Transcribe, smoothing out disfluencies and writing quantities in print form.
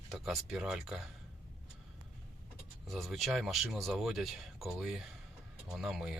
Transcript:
Така спіралька. Зазвичай машину заводять, коли вона мигає.